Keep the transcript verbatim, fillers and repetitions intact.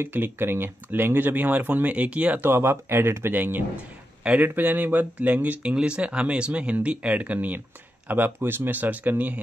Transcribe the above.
Click करेंगे। Language अभी हमारे फ़ोन में एक ही है, तो अब आप एडिट पे जाएंगे। एडिट पे जाने के बाद लैंग्वेज इंग्लिश है, हमें इसमें हिंदी ऐड करनी है। अब आपको इसमें सर्च करनी है।